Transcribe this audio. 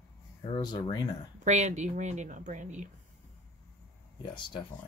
Arozarena. Randy, not Brandy. Yes, definitely.